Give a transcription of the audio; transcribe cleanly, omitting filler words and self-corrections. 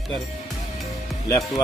कर लेफ्ट।